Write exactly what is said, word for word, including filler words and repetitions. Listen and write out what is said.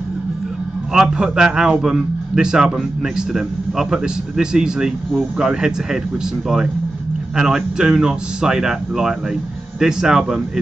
I put that album, this album next to them. I put this, this easily will go head to head with Symbolic, and I do not say that lightly. This album is.